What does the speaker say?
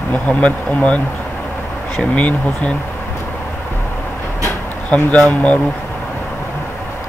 Muhammad Oman, Shamin Hussain, Hamza Maroof.